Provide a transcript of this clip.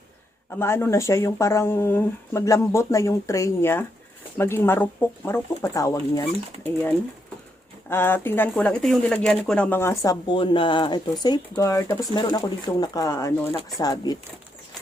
Maano na siya, yung parang maglambot na yung tray niya. Maging marupok. Marupok pa tawag niyan. Ayan. Tingnan ko lang. Ito yung nilagyan ko ng mga sabon na ito, Safeguard. Tapos meron ako ditong nakasabit.